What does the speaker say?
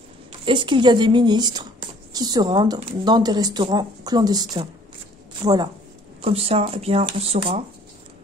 Est-ce qu'il y a des ministres qui se rendent dans des restaurants clandestins? Voilà. Comme ça, eh bien, on saura.